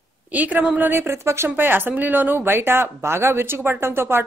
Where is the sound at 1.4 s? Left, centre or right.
Right.